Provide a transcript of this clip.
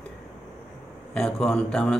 এখন তার মানে।